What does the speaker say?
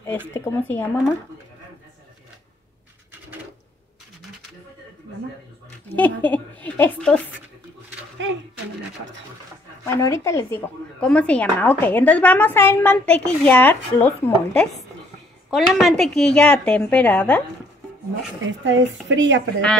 ¿Cómo se llama, mamá? Estos. Bueno, ahorita les digo cómo se llama. Ok, entonces vamos a enmantequillar los moldes con la mantequilla temperada. No, esta es fría, pero